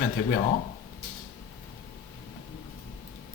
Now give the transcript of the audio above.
되고요.